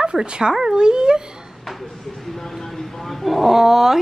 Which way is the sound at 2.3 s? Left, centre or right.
Centre.